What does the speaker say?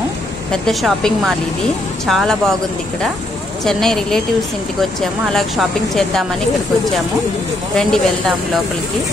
పెద్ద shopping mall ఇది, చాలా బాగుంది. ఇక్కడ చెన్నై రిలేటివ్స్ ఇంటికి వచ్చాము, అలాగే షాపింగ్ చేద్దామని ఇక్కడికి వచ్చాము. రండి వెళ్దాం లోపలికి.